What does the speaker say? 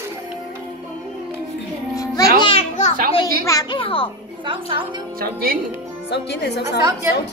Về nhà gọt tiền vào cái hộp. 66 chứ. 69. 69 hay 66? 69.